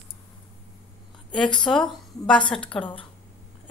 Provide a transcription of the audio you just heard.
162 crore.